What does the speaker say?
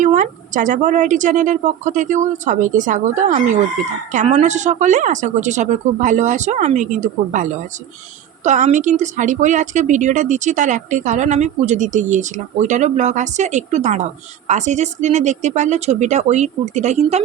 One যাযাবর IT চ্যানেলের পক্ষ থেকেও সবাইকে স্বাগত। আমি অর্পিতা। কেমন আছো সকলে? আশা করছি সবাই খুব ভালো আছো। আমি কিন্তু খুব ভালো আছি। তো আমি কিন্তু শাড়ি পরে আজকে ভিডিওটা দিচ্ছি, তার একটাই কারণ, আমি পুজো দিতে গিয়েছিলাম, ওইটারও ব্লগ আসছে, একটু দাঁড়াও। পাশে যে স্ক্রিনে দেখতে পারলে ছবিটা, ওই কুর্তিটা কিন্তু আমি।